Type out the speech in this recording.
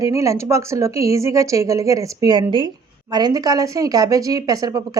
దీన్ని లంచ్ బాక్స్లోకి ఈజీగా చేయగలిగే రెసిపీ అండి. మరెందుకు ఆలస్యం, ఈ క్యాబేజీ పెసరపప్పు.